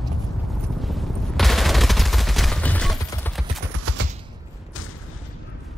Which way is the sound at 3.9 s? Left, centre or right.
Right.